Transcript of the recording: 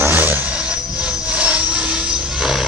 (no speech)